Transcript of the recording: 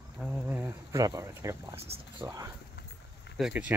We're about right. I got box and stuff, so there's a good chance.